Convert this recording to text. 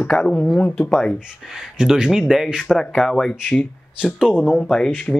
Machucaram muito o país. De 2010 para cá, o Haiti se tornou um país que vem